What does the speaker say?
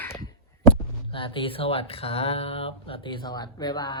ราตรีสวัสดิ์ครับราตรีสวัสดิ์บ๊ายบาย